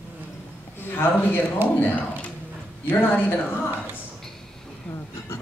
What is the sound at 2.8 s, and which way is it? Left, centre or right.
Speech, left.